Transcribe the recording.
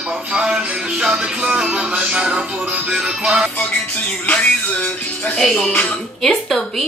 Hey, it's the beat.